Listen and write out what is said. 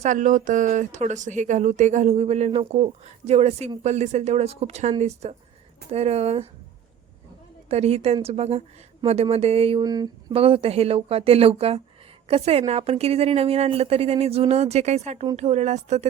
चाललं होतं थोडंसं हे घालू ते घालू, मी बोलले नको, जेवढं सिम्पल दिसेल तेवढंच खूप छान दिसतं. तर तरीही त्यांचं बघा मध्ये मध्ये येऊन बघत होतं, हे लावू का ते लावू का. कसं आहे ना, आपण किती जरी नवीन आणलं तरी त्यांनी जुनं जे काही साठवून ठेवलेलं असतं ते.